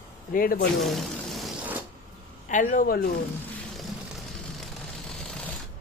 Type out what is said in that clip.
Red balloon, yellow balloon.